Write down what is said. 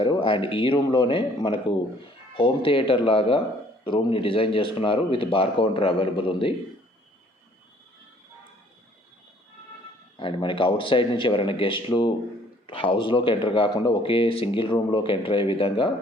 And ఈ రూమ్లోనే మనకు హోమ్ థియేటర్ లాగా రూమ్ని డిజైన్ చేసుకున్నారు. With bar counter available ఉంది. అండ్ మనకి అవుట్ సైడ్ నుంచి ఎవరైనా గెస్ట్లు హౌస్లోకి ఎంటర్ కాకుండా ఒకే సింగిల్ రూమ్లోకి ఎంటర్ అయ్యే విధంగా.